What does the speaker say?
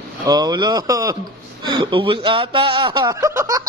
Oh, ulog. Ubus ata ah.